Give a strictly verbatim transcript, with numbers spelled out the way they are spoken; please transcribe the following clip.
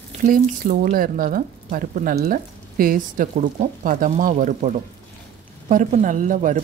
Flame ஸ்லோவில் இருந்தால் தான் பருப்பு நல்ல டேஸ்ட்டை கொடுக்கும், பதமாக வறுபடும். பருப்பு நல்லா வறு.